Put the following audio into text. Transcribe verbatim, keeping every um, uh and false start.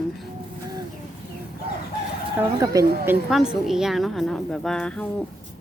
แต่ว่ามันก็เป็นเป็นความสุขอีกอย่างเนาะค่ะเนาะแบบว่าเฮา